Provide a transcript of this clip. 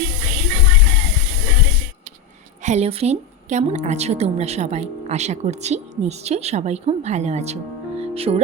Hello friend, কেমন আছো তোমরা সবাই? আশা করছি নিশ্চয়ই সবাই খুব ভালো আছো। সৌরভ।